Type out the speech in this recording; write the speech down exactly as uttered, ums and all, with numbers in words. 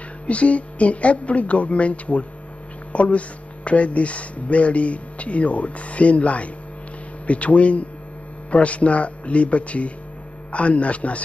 You see, in every government will always tread this very, you know, thin line between personal liberty and national.